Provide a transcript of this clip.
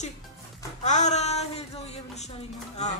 ኧረ ይሄ ሰውዬ ምን ይሻለኛል?